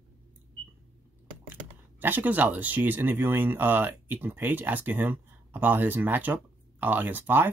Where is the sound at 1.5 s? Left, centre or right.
Right.